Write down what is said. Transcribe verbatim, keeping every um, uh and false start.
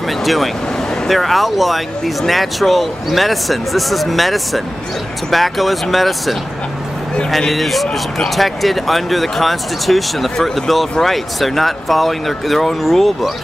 Doing? They're outlawing these natural medicines. This is medicine. Tobacco is medicine. And it is, is protected under the Constitution, the, the Bill of Rights. They're not following their, their own rule book.